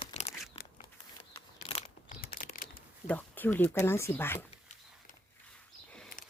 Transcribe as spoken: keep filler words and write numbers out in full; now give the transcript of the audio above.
ดอกทิวลิปกำลังสิบาน